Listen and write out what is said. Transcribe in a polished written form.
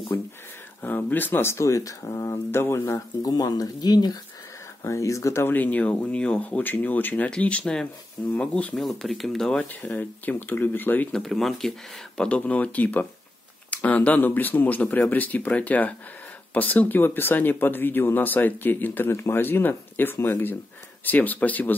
Окунь. Блесна стоит довольно гуманных денег. Изготовление у нее очень и очень отличное. Могу смело порекомендовать тем, кто любит ловить на приманки подобного типа. Данную блесну можно приобрести, пройдя по ссылке в описании под видео на сайте интернет-магазина F-Magazine. Всем спасибо.